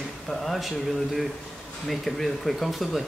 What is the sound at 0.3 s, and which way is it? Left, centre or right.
Speech, centre.